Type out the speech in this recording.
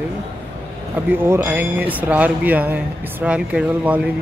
अभी और आएंगे, इसरार भी आए हैं, इसरार केरल वाले भी।